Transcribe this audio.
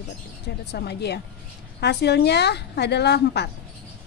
Catat sama aja ya. Hasilnya adalah 4.